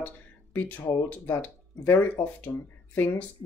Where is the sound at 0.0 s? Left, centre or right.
Left.